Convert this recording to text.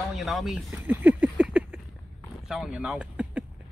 Telling you now, mate. Telling you now.